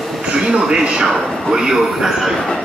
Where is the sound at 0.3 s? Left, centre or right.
Right.